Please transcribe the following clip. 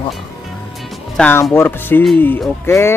Campur besi. Oke.